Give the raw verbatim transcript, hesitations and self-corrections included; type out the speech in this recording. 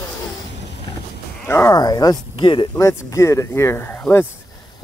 All right, let's get it. Let's get it here. Let's.